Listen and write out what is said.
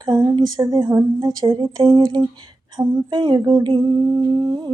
ಕಾಣಿಸದೆ ಹೊನ್ನ ಚರಿತೆಯಲಿ ಹಂಪೆಯ ಗುಡಿ.